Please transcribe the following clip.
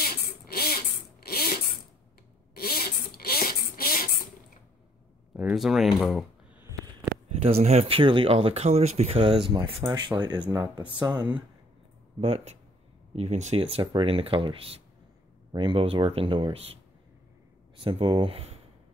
There's a rainbow. It doesn't have purely all the colors because my flashlight is not the sun, but you can see it separating the colors. Rainbows work indoors. Simple.